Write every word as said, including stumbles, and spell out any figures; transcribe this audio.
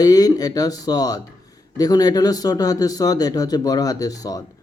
এটা সদ। দেখুন, এটা হলো ছোট হাতের সদ, এটা হচ্ছে বড় হাতের সদ।